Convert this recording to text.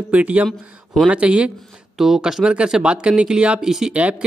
Paytm होना चाहिए। तो कस्टमर केयर से बात करने के लिए आप इसी ऐप के